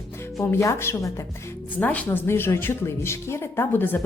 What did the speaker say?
Пом'якшувати, значно знижує чутливість шкіри та буде